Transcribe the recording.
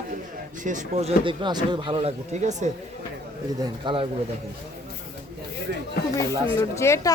শেষ পর্যন্ত দেখবেন, আশা করি ভালো লাগবে, ঠিক আছে? এই যে দেখেন কালারগুলো দেখেন, খুবই সুন্দর। যেটা।